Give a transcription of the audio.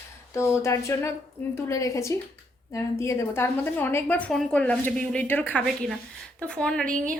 তো তার জন্য তুলে রেখেছি, দিয়ে দেবো। তার মধ্যে আমি অনেকবার ফোন করলাম যে বিউলির ডাল খাবে কিনা, তো ফোন রিংই।